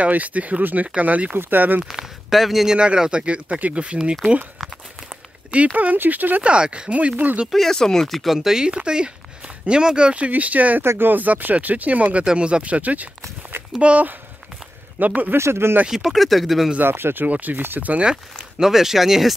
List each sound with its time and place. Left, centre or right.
0.0 s speech: right
2.3 s speech: centre
2.7 s speech: centre
5.5 s speech: right
6.4 s speech: right
7.7 s speech: centre; by 10.8 s right
10.8 s speech: right
15.3 s speech: right
15.9 s speech: centre
16.8 s speech: right
17.3 s speech: right
18.1 s speech: centre